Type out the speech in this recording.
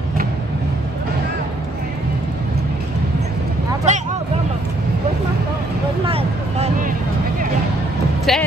Wait, oh, Grandma. Where's my phone? Where's my money? Tag.